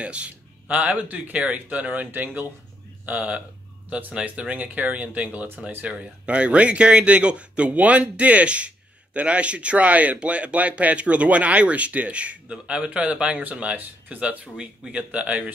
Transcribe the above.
This? I would do Kerry, down around Dingle. That's nice. The Ring of Kerry and Dingle, that's a nice area. All right, Ring of Kerry and Dingle. The one dish that I should try at Black Patch Grill, the one Irish dish. I would try the bangers and mash, because that's where we get the Irish.